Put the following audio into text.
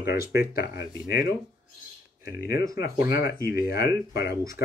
Lo que respecta al dinero, el dinero es una jornada ideal para buscar.